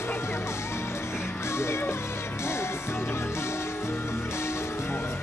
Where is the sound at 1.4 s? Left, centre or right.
Left.